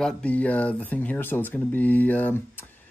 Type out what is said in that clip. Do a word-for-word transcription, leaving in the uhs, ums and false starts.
Got the, uh, the thing here, so it's gonna be um,